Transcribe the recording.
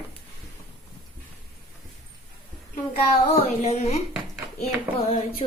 നമുക്ക് ആ ഓയിലൊന്ന്.